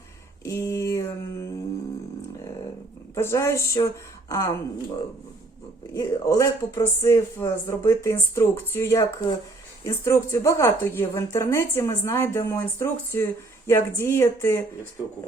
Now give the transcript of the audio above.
І вважаю, що Олег попросив зробити інструкцію, як інструкцію багато є в інтернеті, ми знайдемо інструкцію, як діяти. Як спілкуватися.